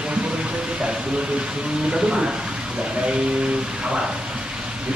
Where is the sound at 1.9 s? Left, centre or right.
Right.